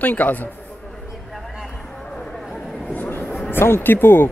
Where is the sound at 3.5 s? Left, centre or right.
Left.